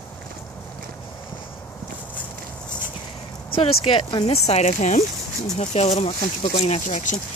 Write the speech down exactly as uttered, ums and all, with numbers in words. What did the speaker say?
So I'll just get on this side of him, and he'll feel a little more comfortable going that direction.